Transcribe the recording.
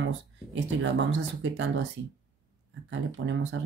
Esto y la vamos a sujetando así. Acá le ponemos arriba.